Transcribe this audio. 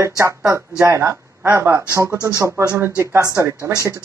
চাপটা যায় না, হ্যাঁ, বা সংকোচন সম্প্রসারণের যে কাজটা রেকটামে সেটা।